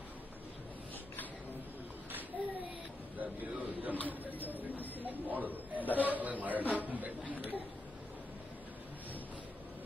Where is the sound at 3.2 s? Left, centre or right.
Right.